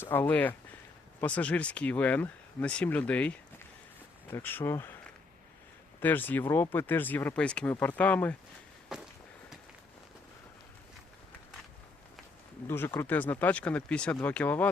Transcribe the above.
Але пасажирський вен на 7 людей. Так що теж з Європи, теж з європейськими портами. Дуже крутезна тачка на 52 кВт.